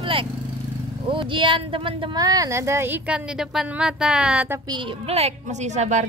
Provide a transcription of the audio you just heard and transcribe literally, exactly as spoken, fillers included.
Black. Ujian teman-teman, ada ikan di depan mata, tapi Black masih sabar.